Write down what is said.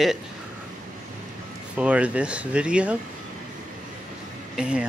It for this video. And